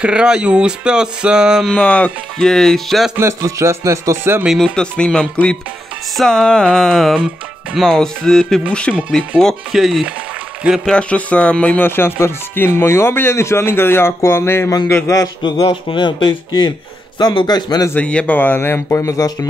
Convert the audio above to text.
Kraju, uspeo sam, ok, 16 od 16, 7 minuta snimam klip sam, malo se pevušim u klipu, ok, prešao sam, ima još jedan special skin, moj omiljeni, želim ga jako, ali nemam ga, zašto nemam taj skin? Stumble Guys mene zajebava, nemam pojma zašto.